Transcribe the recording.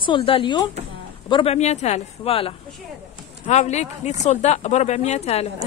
Solda اليوم ب 400,000. Voilà هاوليك لي تصولدا ب 400,000.